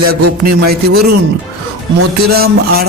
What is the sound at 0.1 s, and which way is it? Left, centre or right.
Mantra, right.